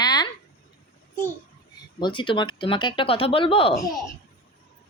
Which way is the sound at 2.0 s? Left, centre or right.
Centre.